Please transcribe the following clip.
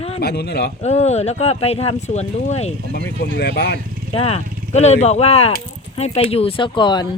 บ้านนู้นน่ะเหรอ เออ แล้วก็ไปทำสวนด้วย อ๋อมันไม่คนดูแลบ้าน จ้าก็เลยบอกว่าให้ไปอยู่ซะก่อน